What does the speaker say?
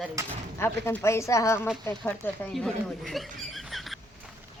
આપણે તને પૈસા હા મત કઈ ખર્ચો થઈ ન લેવો જોઈએ.